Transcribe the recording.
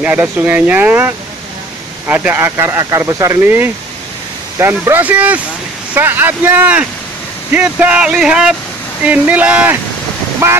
Ini ada sungainya, ada akar-akar besar ini. Dan brosis, saatnya kita lihat inilah.